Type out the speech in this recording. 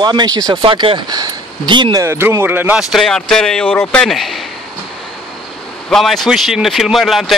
Oameni și să facă din drumurile noastre artere europene. V-am mai spus și în filmările anterioare.